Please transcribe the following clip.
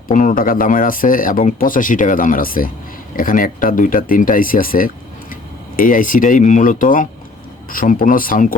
15 টাকা দামের আছে এবং 85 টাকা দামের আছে। এখানে একটা, দুইটা, তিনটা আইসি আছে। এই আইসিটাই মূলত সম্পূর্ণ সাউন্ড।